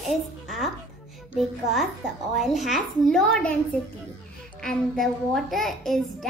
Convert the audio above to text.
Is up because the oil has low density and the water is